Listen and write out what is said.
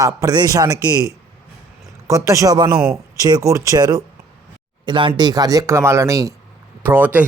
ప్రదేశానికి కొత్త శోభను చేకూర్చారు. ఇలాంటి కార్యక్రమాలని.